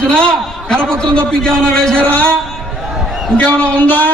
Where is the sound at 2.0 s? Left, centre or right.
Left.